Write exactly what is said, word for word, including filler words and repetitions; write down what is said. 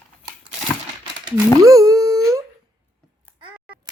Woo!